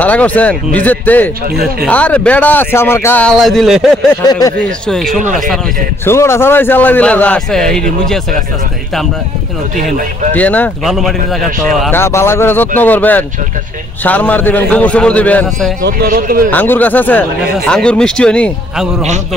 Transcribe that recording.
সারা করছেন বীজের তে? আরে বেড়া আছে আমার কা আলাই দিলে। 16টা সারা হইছে। 16টা সারা হইছে আলাই দিলে। আছে এই মুজে আছে আস্তে আস্তে, এটা আমরা টিহে না। টিহে না? ভালো মাটির জায়গা তো। কা বালা করে যত্ন করবেন, সার মার দিবেন, গোবর সোবর দিবেন। আঙ্গুর গাছ আছে? আঙ্গুর মিষ্টি হয়নি? আঙ্গুর।